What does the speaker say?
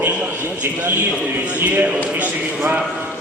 Які є розміщені на